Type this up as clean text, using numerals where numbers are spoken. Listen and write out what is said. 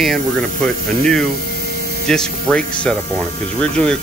And we're going to put a new disc brake setup on it, because originally, of